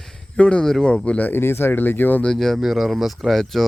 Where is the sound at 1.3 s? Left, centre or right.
Left.